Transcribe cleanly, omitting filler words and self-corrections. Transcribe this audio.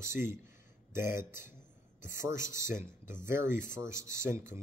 See that the first sin, the very first sin committed.